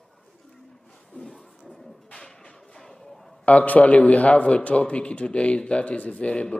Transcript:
Actually, we have a topic today that is very broad.